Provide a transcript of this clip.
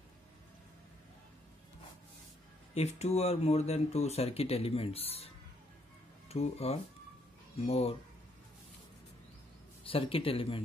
If two or more than two circuit elements, two or more circuit elements.